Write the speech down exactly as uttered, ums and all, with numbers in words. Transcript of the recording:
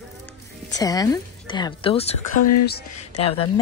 ten. They have those two colors. They have the